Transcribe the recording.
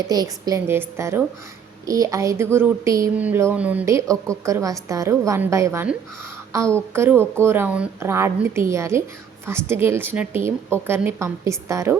అయితే ఎక్స్ప్లెయిన్ చేస్తారు. ఈ ఐదుగురు టీంలో నుండి ఒక్కొక్కరు వస్తారు one by one. ఆ ఒక్కరు ఒక్కో రౌండ్ రాడ్ని తీయాలి. ఫస్ట్ గెలిచిన టీం ఒకరిని పంపిస్తారు.